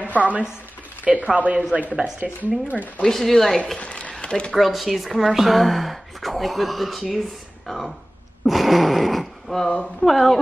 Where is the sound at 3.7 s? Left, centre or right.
Left.